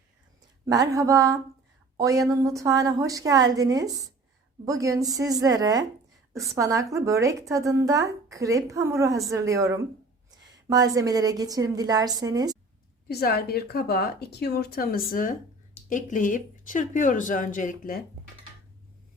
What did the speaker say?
Merhaba, Oya'nın mutfağına hoş geldiniz. Bugün sizlere ıspanaklı börek tadında krep hamuru hazırlıyorum. Malzemelere geçelim dilerseniz. Güzel bir kaba 2 yumurtamızı ekleyip çırpıyoruz öncelikle.